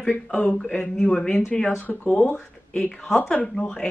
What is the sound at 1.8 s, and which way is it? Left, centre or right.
Speech, left.